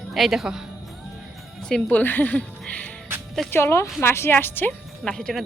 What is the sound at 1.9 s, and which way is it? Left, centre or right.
Speech, left.